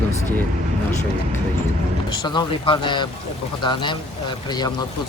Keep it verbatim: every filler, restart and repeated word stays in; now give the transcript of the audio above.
Нашої країни. Шановний пане Богдане, е, приємно тут.